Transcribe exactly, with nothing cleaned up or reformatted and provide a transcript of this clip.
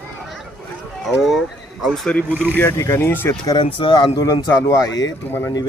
अहो, अवसरी बुद्रुक या ठिकाणी शेतकऱ्यांचं आंदोलन चालू आहे. तुम्हाला निवेदन.